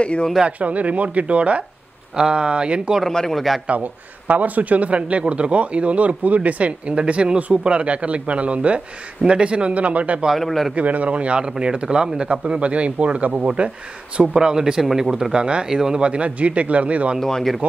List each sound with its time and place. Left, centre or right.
0.0 s speech: left
0.5 s a man's voice: right
2.1 s speech: right
3.1 s speech: centre
3.3 s a man's voice: centre
3.6 s a man's voice: right
10.3 s a man's voice: centre
10.7 s a man's voice: right
14.3 s speech: centre
16.0 s a man's voice: right
17.2 s speech: centre